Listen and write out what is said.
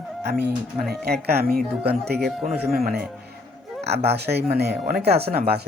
আমি মানে একা আমি দোকান থেকে কোনো সময় মানে বাসায় মানে অনেকে আছে না বাসায়।